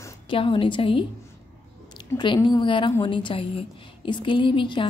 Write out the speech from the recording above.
क्या होनी चाहिए, ट्रेनिंग वगैरह होनी चाहिए। इसके लिए भी क्या।